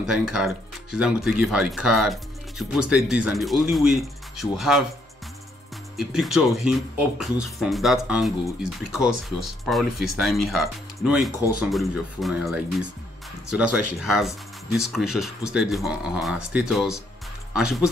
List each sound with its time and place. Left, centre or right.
0.0 s speech: centre
5.9 s speech: centre